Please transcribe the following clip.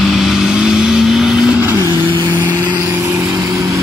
(no speech)